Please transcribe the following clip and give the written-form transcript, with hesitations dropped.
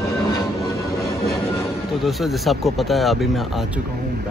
तो दोस्तों जैसे आपको पता है अभी मैं आ चुका हूँ।